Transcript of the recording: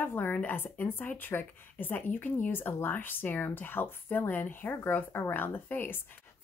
I've learned as an inside trick is that you can use a lash serum to help fill in hair growth around the face.